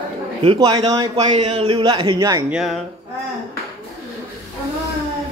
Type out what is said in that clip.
Cứ quay thôi, quay lưu lại hình ảnh nha.